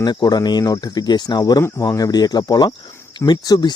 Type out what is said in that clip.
உடனே நோட்டிஃபிகேஷனாக வரும். வாங்க வீடியோக்கில் போகலாம். மிட்சுபிஷி.